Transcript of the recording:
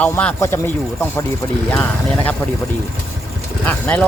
ามากก็จะไม่อยู่ต้องพอดีพอดีอันนี้นะครับพอดีพอดี อ่ะไหนล